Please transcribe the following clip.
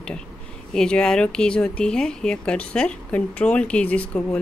ये जो arrow keys होती है या cursor control keys इसको बोलते।